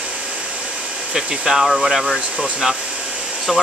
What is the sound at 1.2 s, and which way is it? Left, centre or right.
Speech, centre.